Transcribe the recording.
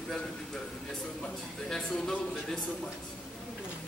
Better, do better. They so much. They have so little, but they did so much.